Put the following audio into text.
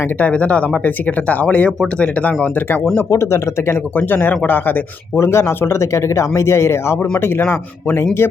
என்கிட்ட விதண்டாதமாக பேசிக்கிட்டு இருந்த அவளையே போட்டு தள்ளிட்டு தான் அங்கே வந்திருக்கேன். உன்னை போட்டு தள்ளுறதுக்கு எனக்கு கொஞ்சம் நேரம் கூட ஆகாது. ஒழுங்காக நான் சொல்கிறத கேட்டுக்கிட்டு அமைதியாக இரு. அப்படி மட்டும் இல்லைனா உன்னை இங்கே.